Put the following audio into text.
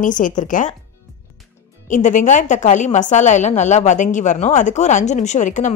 சேர்த்துருக்கேன். இந்த வெங்காயம் தக்காளி மசாலா எல்லாம் நல்லா வதங்கி வரணும். அதுக்கு ஒரு 5 நிமிஷம் வரைக்கும் நம்ம